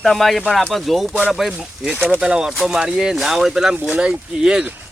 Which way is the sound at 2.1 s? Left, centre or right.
Centre.